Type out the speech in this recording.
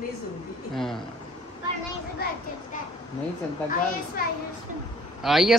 नहीं सुनती। हाँ। पर नहीं से घर चलता है। नहीं चलता क्या? IS।